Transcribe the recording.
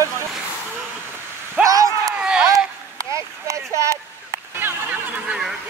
Out! Next.